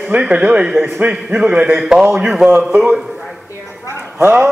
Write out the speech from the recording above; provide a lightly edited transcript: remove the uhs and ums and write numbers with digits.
Sleep, because you know they sleep. You looking at their phone, you run through it. Right there in front. Huh?